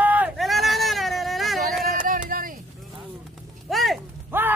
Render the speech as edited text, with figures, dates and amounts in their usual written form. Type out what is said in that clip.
Woi.